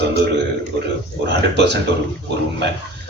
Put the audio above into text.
வந்து ஒரு 100% ஒரு உண்மை.